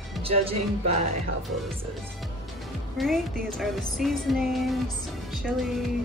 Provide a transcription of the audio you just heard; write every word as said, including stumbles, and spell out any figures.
Judging by how full this is. Right, these are the seasonings, some chili.